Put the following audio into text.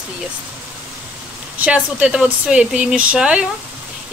Съест. Сейчас вот это вот все я перемешаю.